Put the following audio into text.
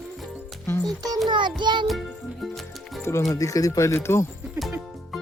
इथे नदी आणि तुला नदी कधी पाहिली तू?